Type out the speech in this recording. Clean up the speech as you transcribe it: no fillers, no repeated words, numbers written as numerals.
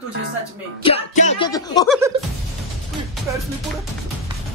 तुझे सच में क्या क्या क्या, क्या? पैर स्लिप हो रहा है।